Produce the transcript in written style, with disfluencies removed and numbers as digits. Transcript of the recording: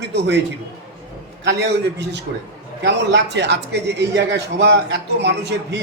হয়েছিল কালিয়াগঞ্জে বিশেষ করে। কেমন লাগছে আজকে যে এই জায়গায় সভা, এত মানুষের ভিড়?